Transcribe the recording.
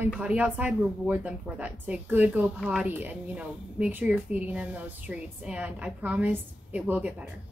Potty outside, reward them for that. Say, good, go potty, and make sure you're feeding them those treats, and I promise it will get better.